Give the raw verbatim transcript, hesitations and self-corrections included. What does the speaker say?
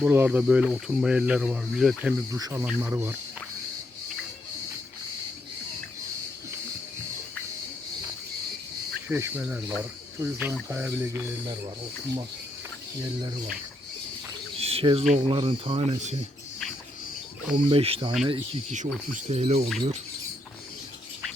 Buralarda böyle oturma yerleri var. Güzel temiz duş alanları var. Çeşmeler var. Çocukların kayabileceği yerler var. Oturma yerleri var. Şezlongların tanesi on beş tane, iki kişi otuz T L oluyor.